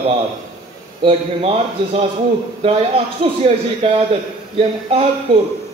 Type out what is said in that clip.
بعد۔ 8 مارچ 2020 درٛایہِ اکھ سُہ سیٲسی قیادت ییٚمۍ عہد کوٚر۔